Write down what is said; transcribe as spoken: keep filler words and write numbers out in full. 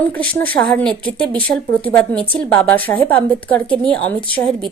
কৃষ্ণ সাহার নেতৃত্বে বিশাল প্রতিবাদ মিছিল। বাবা সাহেব আম্বেদকরকে নিয়ে অমিত শাহের।